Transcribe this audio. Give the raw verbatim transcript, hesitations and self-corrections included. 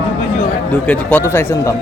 দু কেজি। কত চাইছেন দাম?